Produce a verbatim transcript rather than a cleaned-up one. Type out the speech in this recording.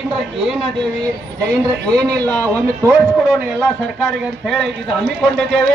ಏನದೇವಿ, ಜೈನರ ಏನಿಲ್ಲ, ಒಮ್ಮೆ ತೋರಿಸ್ಕೊಡೋಣ ಎಲ್ಲ ಸರ್ಕಾರಿಗೆ ಅಂತ ಹೇಳಿ ಇದು ಹಮ್ಮಿಕೊಂಡಿದ್ದೇವೆ.